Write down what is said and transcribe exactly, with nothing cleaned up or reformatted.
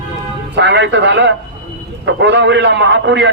सांगायचं झालं तर गोदावरीला महापूर या.